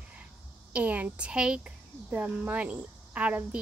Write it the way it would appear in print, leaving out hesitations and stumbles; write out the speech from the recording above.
and take the money out of the